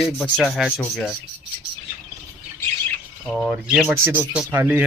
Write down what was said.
एक बच्चा हैच हो गया है। और ये मटकी दोस्तों खाली।